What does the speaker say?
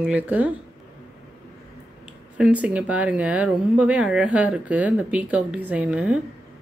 உங்களுக்கு. ஃப்ரெண்ட்ஸ், இங்கே பாருங்கள், ரொம்பவே அழகாக இருக்குது இந்த பீகாக் டிசைனு.